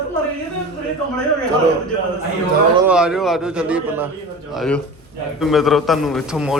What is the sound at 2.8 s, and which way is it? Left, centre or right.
A man's voice, centre.